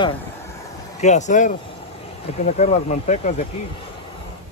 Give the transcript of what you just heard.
¿Qué hacer? Hay que sacar las mantecas de aquí.